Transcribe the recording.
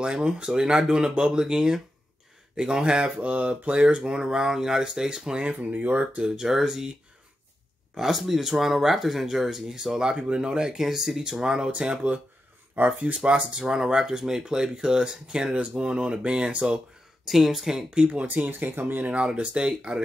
Blame them. So they're not doing the bubble again. They're going to have players going around the United States playing from New York to Jersey, possibly the Toronto Raptors in Jersey. So a lot of people didn't know that. Kansas City, Toronto, Tampa are a few spots that the Toronto Raptors may play because Canada's going on a ban. So people and teams can't come in and out of the state, out of